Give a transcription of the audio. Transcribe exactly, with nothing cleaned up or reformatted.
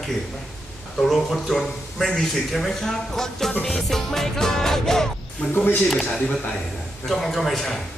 เขตไหมตกลงคนจนไม่มีสิทธิ์ใช่ไหมครับ คนจนมีสิทธิ์ไหมครับ มันก็ไม่ใช่ประชาธิปไตยนะ ก็มันก็ไม่ใช่